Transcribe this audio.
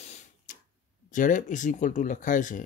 ZF is equal to લખાય છે.